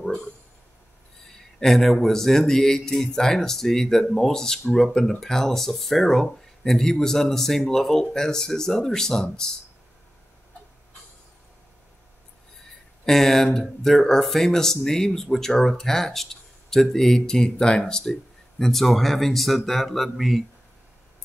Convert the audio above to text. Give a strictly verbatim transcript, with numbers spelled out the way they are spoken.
River. And it was in the eighteenth dynasty that Moses grew up in the palace of Pharaoh, and he was on the same level as his other sons. And there are famous names which are attached to the eighteenth dynasty. And so, having said that, let me